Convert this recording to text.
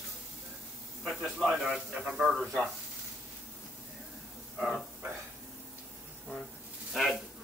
Put this light on, the converter's on. And